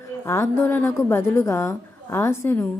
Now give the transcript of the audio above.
ఆందోళనకు బదులుగా ఆశను.